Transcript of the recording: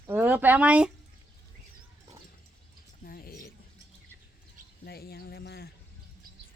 เออ ไปเอาไหม นางเอก ได้อิหยังแล้วมา